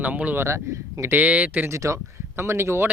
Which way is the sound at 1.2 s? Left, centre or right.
Right.